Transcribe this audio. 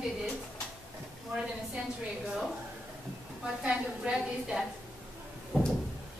It more than a century ago. What kind of bread is that?